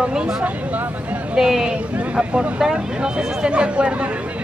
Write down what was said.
Compromiso de aportar, no sé si estén de acuerdo.